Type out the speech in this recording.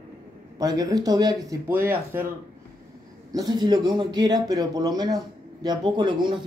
Para que el resto vea que se puede hacer, no sé si lo que uno quiera, pero por lo menos de a poco lo que uno se